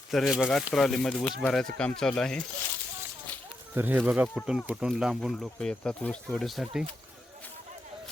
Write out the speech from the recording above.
तर हे बघा, ट्रॉलीमध्ये ऊस भरायचं काम चालू आहे. तर हे बघा, कुठून कुठून लांबून लोक येतात ऊस तोडीसाठी.